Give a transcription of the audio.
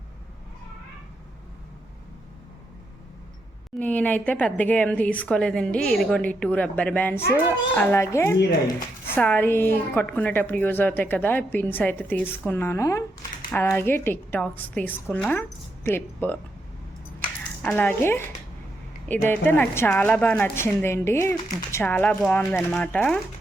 నేనైతే పెద్దగా ఏం తీసుకోలేదండి. ఇదిగోండి 2 రబ్బర్ బ్యాండ్స్, అలాగే సారీ కట్టుకునేటప్పుడు యూజ్ అవుతాయి కదా పిన్స్ అయితే తీసుకున్నాను. అలాగే టిక్ టాక్స్ తీసుకున్న, క్లిప్. అలాగే ఇదైతే నాకు చాలా బాగా నచ్చిందండి, చాలా బాగుందనమాట.